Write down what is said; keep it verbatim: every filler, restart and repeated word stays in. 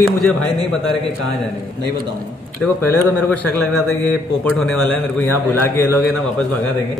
मुझे भाई नहीं बता रहे कि कहाँ जाने है। नहीं बताऊंगा। देखो पहले तो मेरे को शक लग रहा था कि ये पोपट होने वाला है, मेरे को यहाँ बुला के ये लोग ना वापस भगा देंगे।